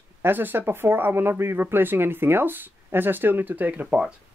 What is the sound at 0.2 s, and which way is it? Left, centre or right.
Speech, right.